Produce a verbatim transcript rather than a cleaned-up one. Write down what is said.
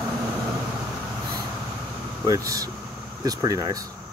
Which is pretty nice.